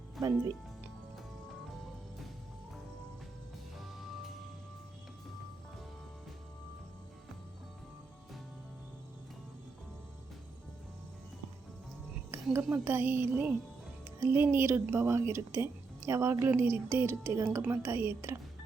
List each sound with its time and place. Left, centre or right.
0.2 s speech: right
3.8 s music: centre
12.7 s a woman's voice: right
14.2 s a woman's voice: right